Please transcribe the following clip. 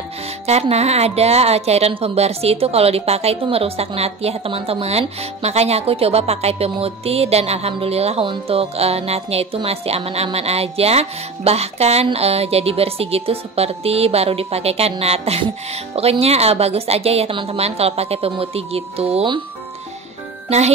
Karena ada cairan pembersih itu kalau dipakai itu merusak nat ya teman-teman. Makanya aku coba pakai pemutih dan alhamdulillah untuk natnya itu masih aman-aman aja. Bahkan jadi bersih gitu seperti baru dipakaikan nat. Pokoknya bagus aja ya teman-teman kalau pakai pemutih gitu. Nah,